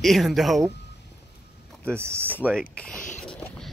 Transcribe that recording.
Even though this like.